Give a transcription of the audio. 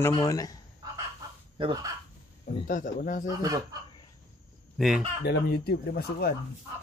Nama ni? Siapa? Entah, tak pernah saya tu. Siapa? Ni. Dalam YouTube dia masuk kan.